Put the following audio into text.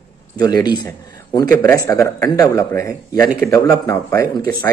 जो लेडीज हैं उनके ब्रेस्ट अगर अनडेवलप रहे, यानी कि डेवलप ना हो पाए, उनके साइज।